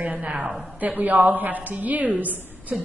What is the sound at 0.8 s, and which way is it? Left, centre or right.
A woman's voice, right.